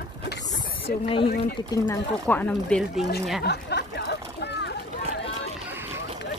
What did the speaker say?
So ngayon titingnan ko kung anong building yan.